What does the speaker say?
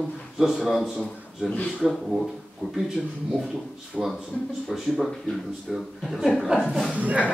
Засранцем. Записка вот. Купите муфту с фланцем. Спасибо, Гильденстерн Розенкранц.